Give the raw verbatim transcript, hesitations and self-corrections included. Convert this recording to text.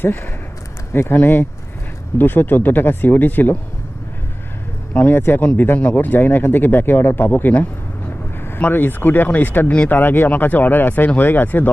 এখানে দুশো চোদ্দো টাকা সিওডি ছিল। আমি আছি এখন বিধাননগর, জানি না এখান থেকে ব্যাকে অর্ডার পাবো কি না। আমার স্কুটি এখন স্টার্ট নিয়ে, তার আগেই আমার কাছে অর্ডার অ্যাসাইন হয়ে গেছে।